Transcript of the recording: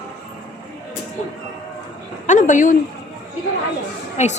Ano ba yun? Hindi ko na alam. Ay,